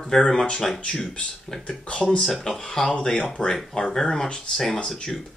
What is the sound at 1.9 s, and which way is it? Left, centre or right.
Speech, left.